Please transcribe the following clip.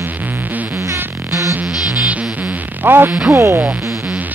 Hardcore.